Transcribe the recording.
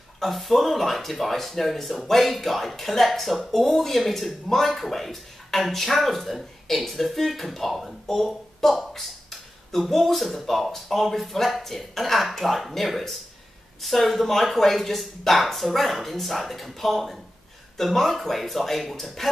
A funnel-like device known as a waveguide collects up all the emitted microwaves and channels them into the food compartment or box. The walls of the box are reflective and act like mirrors, so the microwaves just bounce around inside the compartment. The microwaves are able to